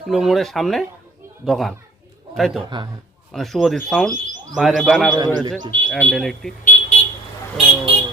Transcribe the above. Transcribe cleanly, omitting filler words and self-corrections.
স্কুলের মোড়ের সামনে দোকান, তাই তো? হ্যাঁ। মানে শুভদীপ সাউন্ড, বাইরে ব্যানারও রয়েছে অ্যান্ড ইলেকট্রিক। তো।